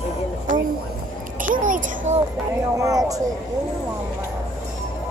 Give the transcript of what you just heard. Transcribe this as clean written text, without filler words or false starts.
Can't really tell if we are actually in Walmart.